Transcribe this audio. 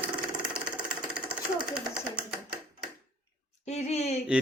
Çok hızlı çevirdim. Erik.